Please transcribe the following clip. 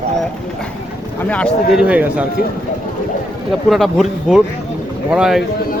আমি আসতে দেরি হয়ে গেছে আর কি। এটা পুরোটা ভরায়।